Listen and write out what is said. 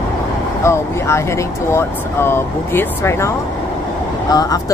We are heading towards Bugis right now. After